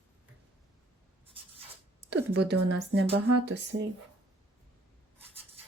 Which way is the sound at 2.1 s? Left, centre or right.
Right.